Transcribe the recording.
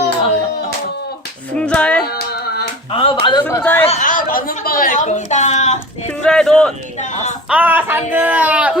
승자의 아, 10,000원. 승자의 10,000원 빵 할 거. 승자의 돈. 아, 상금.